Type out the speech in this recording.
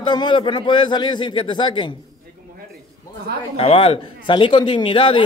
De todos modos, pero no podés salir sin que te saquen. Cabal, salí con dignidad.